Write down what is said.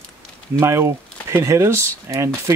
Male pin headers and